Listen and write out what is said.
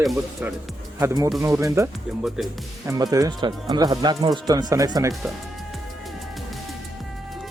80 start. 1300ರಿಂದ 85. 85 start. ಅಂದ್ರೆ 1400 ಸನೆಕ್ ಸನೆಕ್ start.